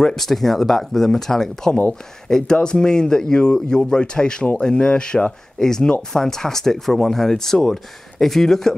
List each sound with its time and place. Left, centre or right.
0.1 s speech: centre